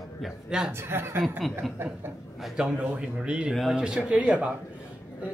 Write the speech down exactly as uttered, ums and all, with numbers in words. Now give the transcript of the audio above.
Yeah. Yeah. I don't know him really, Yeah. but you should hear about.